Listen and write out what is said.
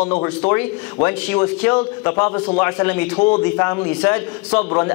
Know her story. When she was killed, the Prophet ﷺ, he told the family, he said, Sabran.